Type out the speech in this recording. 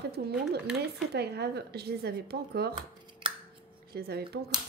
Tout le monde, mais c'est pas grave, je les avais pas encore. Je les avais pas encore.